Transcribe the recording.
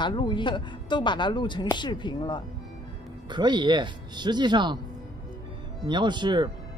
录音都把它录成视频了。可以，实际上，你要是。